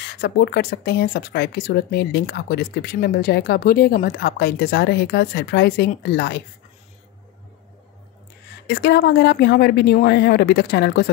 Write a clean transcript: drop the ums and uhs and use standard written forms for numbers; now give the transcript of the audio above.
Support कर सकते हैं सब्सक्राइब की सूरत में। लिंक आपको डिस्क्रिप्शन में मिल जाएगा, भूलिएगा मत, आपका इंतज़ार रहेगा सरप्राइजिंग लाइफ। इसके अलावा अगर आप यहाँ पर भी न्यू आए हैं और अभी तक चैनल को